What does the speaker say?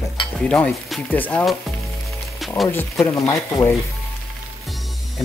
But if you don't, you can keep this out or just put it in the microwave.